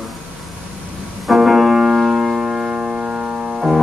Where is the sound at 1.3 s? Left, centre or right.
Centre.